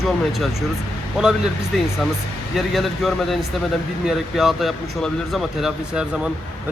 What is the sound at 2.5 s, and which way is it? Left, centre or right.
Speech, centre.